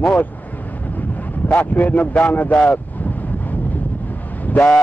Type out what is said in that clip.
Most, kad ću jednog dana da.